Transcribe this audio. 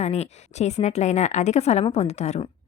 చేసినట్లయినా అధిక ఫలము పొందుతారు.